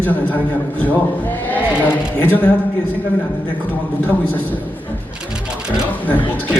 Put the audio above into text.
잖아요, 다르게 하면, 그죠? 제가 예전에 하던 게 생각이 났는데 그동안 못하고 있었어요. 아, 그래요? 네. 어떻게?